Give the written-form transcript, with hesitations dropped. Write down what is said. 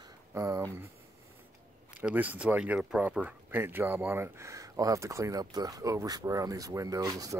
At least until I can get a proper paint job on it. I'll have to clean up the overspray on these windows and stuff.